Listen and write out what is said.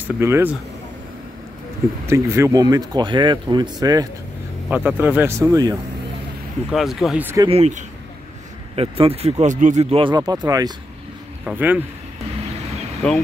Beleza? Tem que ver o momento correto, o momento certo, para estar atravessando aí, ó. No caso aqui eu arrisquei muito. É tanto que ficou as duas idosas lá para trás. Tá vendo? Então,